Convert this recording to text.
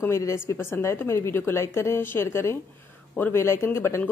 मेरी रेसिपी पसंद आए तो मेरी वीडियो को लाइक करें, शेयर करें और बेल आइकन के बटन को।